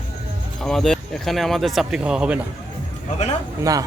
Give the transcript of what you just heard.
আমাদের এখানে আমাদের চাপটি খাওয়া হবে না। হবে না? না।